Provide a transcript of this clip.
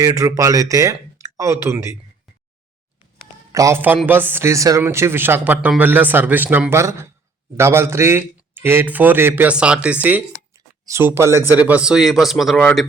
7 రూపాయలు అయితే అవుతుంది. Top one bus Srisailam నుంచి విశాఖపట్నం వెళ్ళే service number 3384 APSRTC super luxury bus. ఈ బస్ మధురవాడ.